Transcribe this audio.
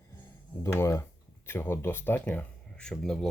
Думаю, цього достатньо, щоб не було.